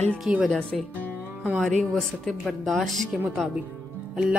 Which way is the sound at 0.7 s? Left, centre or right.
Centre.